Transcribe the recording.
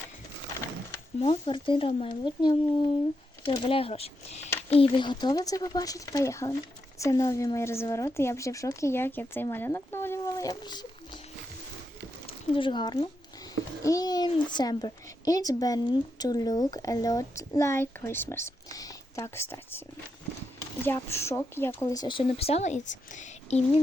Моя квартира в майбутньому заробляє гроші. І ви готові це побачити? Поїхали. Це нові мої розвороти. Я взагалі в шокі, як я цей малюнок намалювала. Я в шокі. Дуже гарно. І December. It's beginning to look a lot like Christmas. Так, кстати. Я в шокі, я колись ось написала it's, і мені.